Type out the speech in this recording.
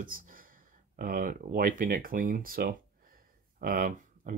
It's wiping it clean. So I'm